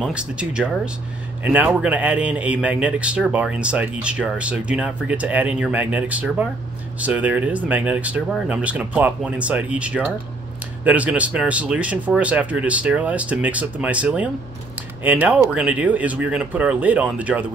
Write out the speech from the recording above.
Amongst the two jars. And now we're going to add in a magnetic stir bar inside each jar. So do not forget to add in your magnetic stir bar. So there it is, the magnetic stir bar. And I'm just going to plop one inside each jar. That is going to spin our solution for us after it is sterilized to mix up the mycelium. And now what we're going to do is we are going to put our lid on the jar that